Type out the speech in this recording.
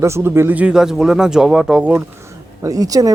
এটা শুধু বেলিজুই গাছ বলে না, জবা, টগর, ইচ অ্যান্ড।